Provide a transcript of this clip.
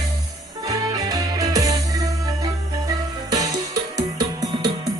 (no speech)